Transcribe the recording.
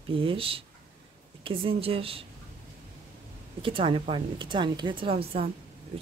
1, 2 zincir, 2 tane pardon, 2 tane ikili trabzan, 3.